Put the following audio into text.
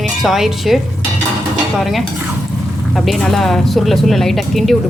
Minutes ஆயிடுச்சு பாருங்கள். அப்படியே நல்லா சுருள சுருள லைட்டாக கிண்டி விட்டு.